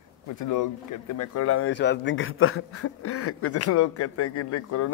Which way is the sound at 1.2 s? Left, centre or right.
Left.